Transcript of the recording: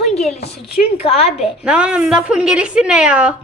Gelişi çünkü abi. Ne oğlum, lafın gelişi ne ya?